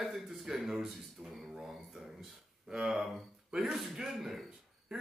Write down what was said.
I think this guy knows he's doing the wrong things. But here's the good news.